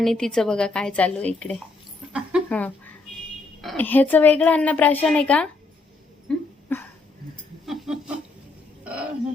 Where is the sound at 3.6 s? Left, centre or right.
Centre.